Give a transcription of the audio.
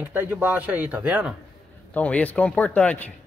Que tá aí debaixo aí, tá vendo? Então esse que é o importante.